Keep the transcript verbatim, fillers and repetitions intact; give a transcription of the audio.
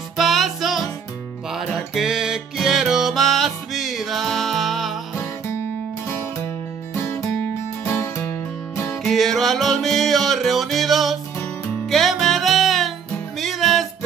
Pasos, ¿para qué quiero más vida? Quiero a los míos reunidos que me den mi despedida.